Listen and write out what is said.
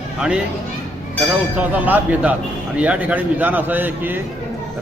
आणि सगळ्या उत्सवाचा लाभ घेतात. आणि या ठिकाणी विधान असं आहे की.